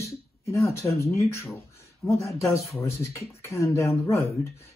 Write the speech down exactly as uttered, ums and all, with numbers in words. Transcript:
In our terms, neutral. And what that does for us is kick the can down the road.